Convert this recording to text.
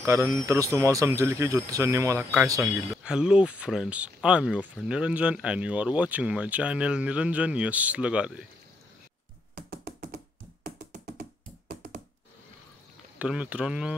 कारण तरच तुम्हाला समजेल की ज्योतिषांनी मला काय सांगितलं. Hello friends, I am your friend Niranjan and you are watching my channel Niranjan S Lagare. तर मित्रांनो,